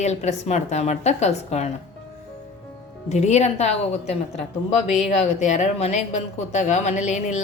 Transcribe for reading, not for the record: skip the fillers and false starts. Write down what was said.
ಕೈಯಲ್ಲಿ ಪ್ರೆಸ್ ಮಾಡ್ತಾ ಮಾಡ್ತಾ ಕಲಿಸ್ಕೊಳ್ಳೋಣ. ದಿಢೀರಂತ ಆಗೋಗುತ್ತೆ ಮಾತ್ರ, ತುಂಬ ಬೇಗ ಆಗುತ್ತೆ. ಯಾರ್ಯಾರು ಮನೆಗೆ ಬಂದು ಕೂತಾಗ ಮನೇಲಿ ಏನಿಲ್ಲ.